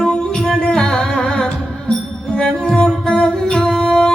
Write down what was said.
ลุงดาม งามตา